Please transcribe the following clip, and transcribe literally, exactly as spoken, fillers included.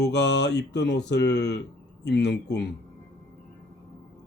가 입던 옷을 입는 꿈.